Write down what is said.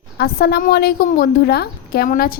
আসসালামু আলাইকুম বন্ধুরা, কেমন আছেন?